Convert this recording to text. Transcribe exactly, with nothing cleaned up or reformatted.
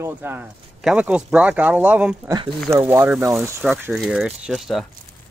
Old time. Chemicals, bro, gotta love them. This is our watermelon structure here. It's just a